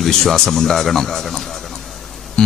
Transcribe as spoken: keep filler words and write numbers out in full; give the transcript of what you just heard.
വിശ്വാസമുണ്ടാകണം.